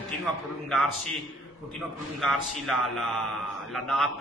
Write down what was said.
Continua a prolungarsi la data.